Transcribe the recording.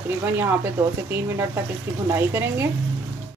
तकरीबन यहाँ पे 2 से 3 मिनट तक इसकी भुनाई करेंगे।